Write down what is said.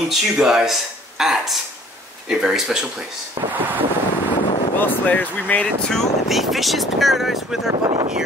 Meet you guys at a very special place. Well, Slayers, we made it to the Fish's Paradise with our buddy here.